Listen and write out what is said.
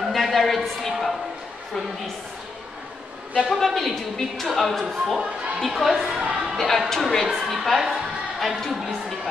Another red slipper from this. The probability will be 2 out of 4 because there are 2 red slippers and 2 blue slippers.